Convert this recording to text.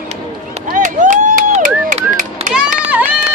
Hey, woo! Yeah!